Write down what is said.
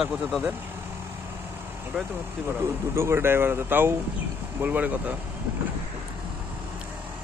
করছে তাদের। ওটাই তো ভাবতে পারো। দুটো করে ড্রাইভার আছে, তাও বলবারের কথা।